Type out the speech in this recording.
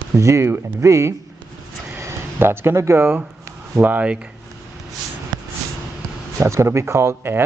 U, and V, that's going to go like, that's going to be called